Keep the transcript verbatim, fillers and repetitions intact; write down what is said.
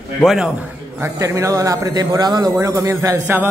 Bueno, ha terminado la pretemporada, lo bueno comienza el sábado.